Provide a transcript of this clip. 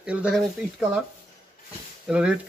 এগুলো দেখেন একটা ইট কালার, এগুলো রেড।